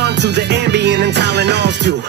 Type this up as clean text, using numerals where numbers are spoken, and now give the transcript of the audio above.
To the Ambien and Tylenols too.